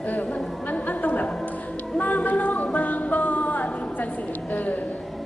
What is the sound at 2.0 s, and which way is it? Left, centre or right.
Music, left.